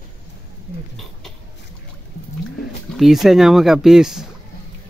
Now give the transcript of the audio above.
ᱯᱤᱥ ᱮ ᱧᱟᱢ ᱟᱠᱟᱫ, ᱯᱤᱥ᱾